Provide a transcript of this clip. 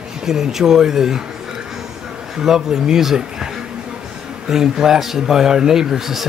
You can enjoy the lovely music being blasted by our neighbors this